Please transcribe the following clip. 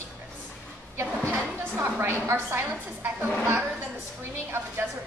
Secrets. Yet the pen does not write. Our silences echo louder than the screaming of a desert.